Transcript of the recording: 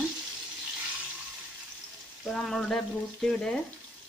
ഇപ്പോൾ നമ്മളുടെ ബ്രൂസ്റ്റ് ഇവിടെ